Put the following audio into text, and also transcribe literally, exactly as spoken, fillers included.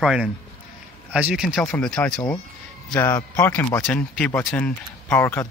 Right in. As you can tell from the title, the parking button, P button, power cut.